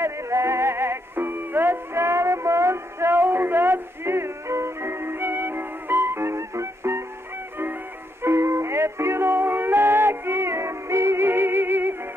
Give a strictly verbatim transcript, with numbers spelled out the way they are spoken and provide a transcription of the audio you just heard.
Cadillac, the gentleman shoulder shoe. If you don't like it, me.